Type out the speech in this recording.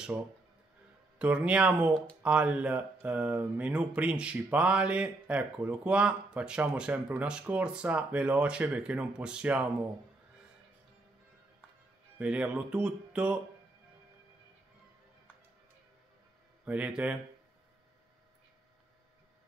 Torniamo al menu principale, eccolo qua, facciamo sempre una scorsa veloce perché non possiamo vederlo tutto. Vedete?